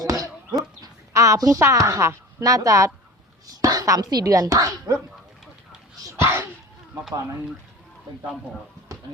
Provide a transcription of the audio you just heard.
เพิ่งสร้างค่ะ น่าจะ3-4 เดือน เมื่อก่อนมันเป็นจอมโหด